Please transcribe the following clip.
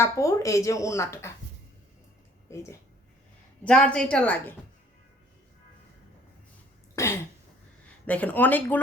কাপড়, এই যে ওড়নাটা, এই যে যার যেটা লাগে। দেখেন অনেকগুলো।